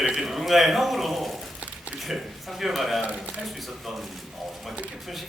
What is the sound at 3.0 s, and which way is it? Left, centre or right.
Speech, right.